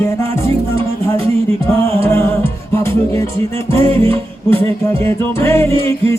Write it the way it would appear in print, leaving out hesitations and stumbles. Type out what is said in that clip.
아직 남은 할 일이 많아. 바쁘게 지낸 매일이 무색하게도 매일이 그.